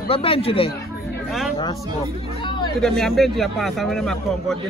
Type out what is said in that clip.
But Benji there. Huh? That's smoke. Today me and Benji are pass and when I come go.